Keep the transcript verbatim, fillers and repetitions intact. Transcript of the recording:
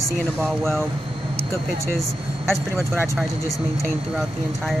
Seeing the ball well, good pitches. That's pretty much what I try to just maintain throughout the entire.